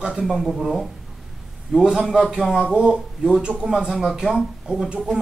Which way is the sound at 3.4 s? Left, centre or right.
Centre.